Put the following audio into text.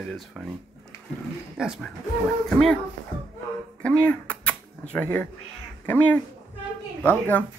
It is funny. That's my little boy. Come here. Come here. That's right here. Come here. Bubblegum.